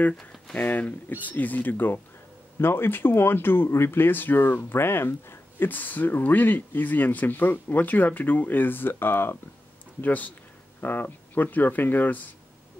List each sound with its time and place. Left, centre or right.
0.6 s speech: left
5.7 s speech: left
10.0 s speech: left